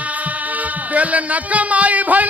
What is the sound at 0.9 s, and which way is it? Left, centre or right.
Speech, right.